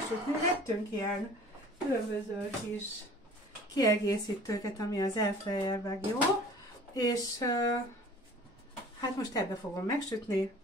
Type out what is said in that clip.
Sütni. Vettünk ilyen különböző kis kiegészítőket, ami az airfryerben jó, és hát most ebbe fogom megsütni.